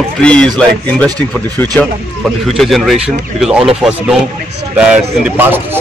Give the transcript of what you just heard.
Tree is like investing for the future, for the future generation, because all of us know that in the past